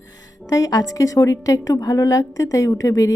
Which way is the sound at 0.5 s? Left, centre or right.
Left.